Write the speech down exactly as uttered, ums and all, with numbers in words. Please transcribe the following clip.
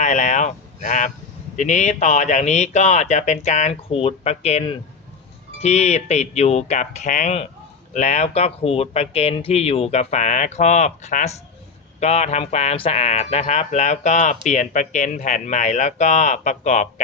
แล้วนะครับ ทีนี้ต่อจากนี้ก็จะเป็นการขูดประเก็น ที่ติดอยู่กับแข้งแล้วก็ขูดประเก็นที่อยู่กับฝาครอบคลัส ก็ทำความสะอาดนะครับ แล้วก็เปลี่ยนประเก็นแผ่นใหม่แล้วก็ประกอบ